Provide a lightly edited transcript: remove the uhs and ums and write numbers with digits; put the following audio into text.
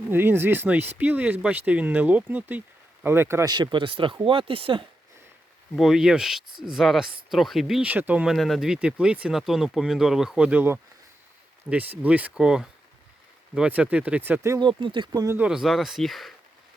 Він, звісно, і спілий, ось бачите, він не лопнутий, але краще перестрахуватися, бо є ж зараз трохи більше, то в мене на дві теплиці на тону помідор виходило десь близько 20-30 лопнутих помідор. Зараз їх